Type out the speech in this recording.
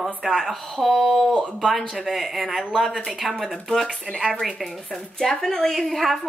It's got a whole bunch of it, and I love that they come with the books and everything. So definitely if you have